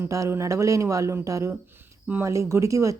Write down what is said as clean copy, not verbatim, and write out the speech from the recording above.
ఉంటారు, నడవలేని వాళ్ళు ఉంటారు. మళ్ళీ గుడికి.